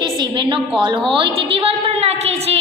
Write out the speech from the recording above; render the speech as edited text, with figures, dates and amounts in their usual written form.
તે સિમેન્ટનો કોલ હોય તે દિવાલ પર નાખે છે.